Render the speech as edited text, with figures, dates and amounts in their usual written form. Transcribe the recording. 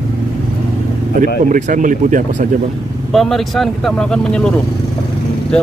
Tadi pemeriksaan meliputi apa saja, Bang? Pemeriksaan kita melakukan menyeluruh.